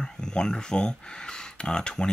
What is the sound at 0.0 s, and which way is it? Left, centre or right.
Speech, centre.